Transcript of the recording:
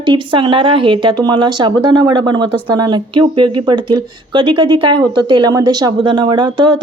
Tips सांगणार आहे त्या तुम्हाला साबुदाणा वडा बनवत असताना नक्की उपयोगी पडतील. कधी कधी काय होतं, तेलामध्ये साबुदाणा वडा तळत.